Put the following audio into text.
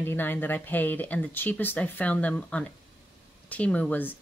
That I paid, and the cheapest I found them on Temu was